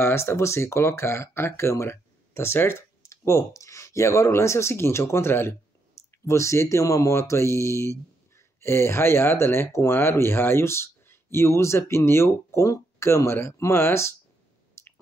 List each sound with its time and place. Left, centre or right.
0.0 s speech: left
6.2 s speech: left
14.8 s a sound: left